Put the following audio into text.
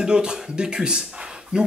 Et d'autre des cuisses.